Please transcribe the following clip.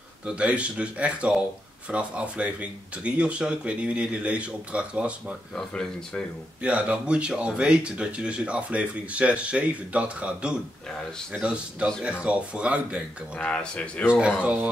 Dat heeft ze dus echt al vanaf aflevering 3 of zo. Ik weet niet wanneer die leesopdracht was, maar... Aflevering 2 al. Ja, dan moet je al weten dat je dus in aflevering 6, 7 dat gaat doen. Ja, en dat is echt al vooruitdenken. Want Ja, ze heeft heel echt al.